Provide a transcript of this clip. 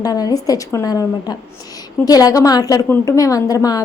అనేసి తెచ్చుకున్నారనమాట. ఇంక ఇలాగ మాట్లాడుకుంటూ మేమందరం.